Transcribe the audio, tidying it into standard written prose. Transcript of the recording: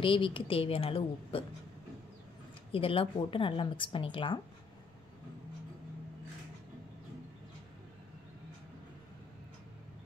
கிரேவிக்கு தேவையான அளவு உப்பு, இதெல்லாம் போட்டு நல்லா மிக்ஸ் பண்ணிக்கலாம்.